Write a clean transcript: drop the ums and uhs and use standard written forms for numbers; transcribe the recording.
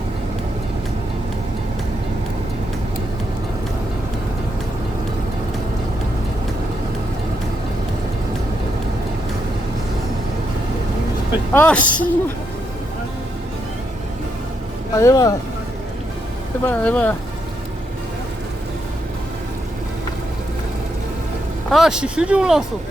아, 씨. 아, 에바. 에바, 에바. 아, 씨, 휴지 올라왔어.